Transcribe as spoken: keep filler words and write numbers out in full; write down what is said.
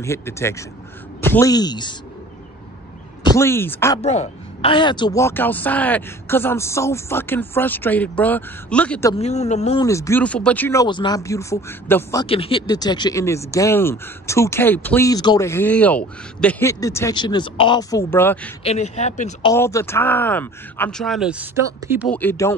Hit detection. Please. Please. I, bruh, I had to walk outside because I'm so fucking frustrated, bruh. Look at the moon. The moon is beautiful, but you know what's not beautiful? The fucking hit detection in this game. two K, please go to hell. The hit detection is awful, bruh, and it happens all the time. I'm trying to stunt people. It don't